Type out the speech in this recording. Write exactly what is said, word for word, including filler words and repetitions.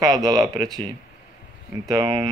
Lá pra ti. Então.